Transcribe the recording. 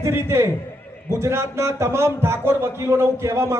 જ રીતે ગુજરાતના તમામ ઠાકોર વકીલોને હું કહેવા માંગુ.